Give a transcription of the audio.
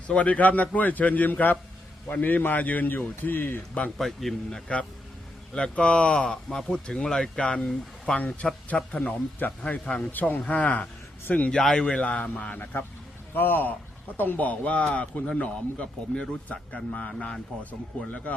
สวัสดีครับนักด้วยเชิญยิ้มครับ วันนี้มายืนอยู่ที่บางปะอินนะครับ แล้วก็มาพูดถึงรายการฟังชัดๆถนอมจัดให้ทางช่อง 5 ซึ่งย้ายเวลามานะครับ ก็ต้องบอกว่าคุณถนอมกับผมเนี่ยรู้จักกันมานานพอสมควรแล้วก็